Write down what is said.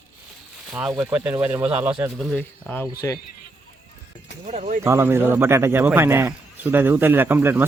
આવું કોઈ કોતર વતર મસાલો છે બધું આવું છે. ચાલો મિત્રો, તો બટાટા જ્યાં બફાઈને સુધારી ઉતારી લીધા કમ્પ્લીટ.